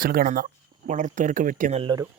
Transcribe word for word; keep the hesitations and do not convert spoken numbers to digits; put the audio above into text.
കാണുന്ന വളർത്തുകാർക്ക് പറ്റിയ നല്ലൊരു.